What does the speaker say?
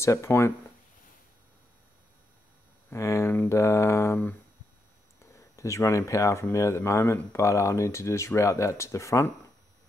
Set point, and just running power from there at the moment, but I'll need to just route that to the front.